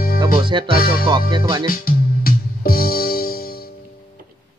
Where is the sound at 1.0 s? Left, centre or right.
Right.